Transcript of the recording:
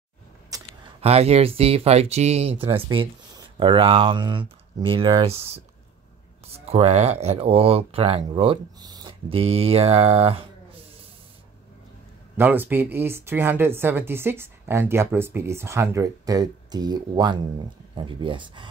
Hi, here's the 5G internet speed around Miller's Square at Old Klang Road. The download speed is 376 and the upload speed is 131 Mbps.